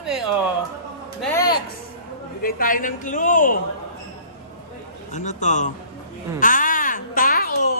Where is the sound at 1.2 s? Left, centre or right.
Centre.